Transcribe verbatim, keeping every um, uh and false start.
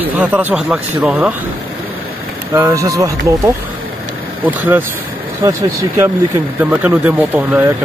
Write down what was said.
طرات واحد l'accident هنا، آه، جات واحد l'auto ودخلات دخلات في هادشي كامل اللي كان قدامها. كانوا des motos هنايا.